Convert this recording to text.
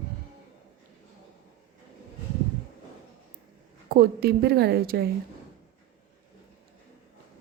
कोथिंबीर घालायची आहे.